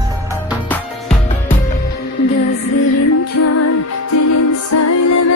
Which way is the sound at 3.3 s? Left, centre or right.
Left.